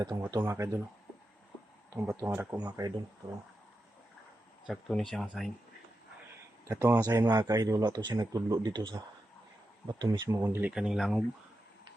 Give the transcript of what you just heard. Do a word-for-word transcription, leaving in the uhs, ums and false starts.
Itong bato mga kaidol. Itong bato nga dako mga kaidol. Pero sakto ni siya nga sign. Kato nga sign mga kaidol, ato siya nagtudlo dito sa bato mismo kung dili kaning langob.